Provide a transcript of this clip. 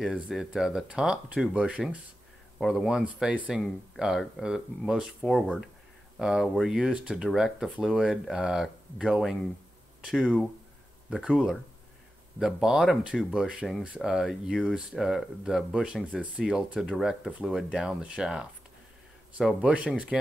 Is it the top two bushings, or the ones facing most forward, were used to direct the fluid going to the cooler. The bottom two bushings used the bushings as seal to direct the fluid down the shaft. So bushings can